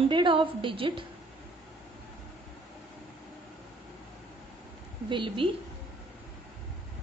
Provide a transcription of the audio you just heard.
Rounded off digit will be.